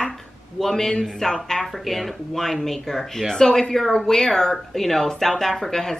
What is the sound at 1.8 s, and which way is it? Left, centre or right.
Speech, centre.